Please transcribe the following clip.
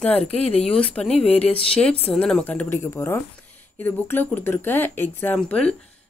தான் இருக்குது. இதை யூஸ் பண்ணி வேரியஸ் ஷேப்ஸ் வந்து நம்ம கண்டுபிடிக்க போகிறோம். இது புக்கில் கொடுத்துருக்க எக்ஸாம்பிள்.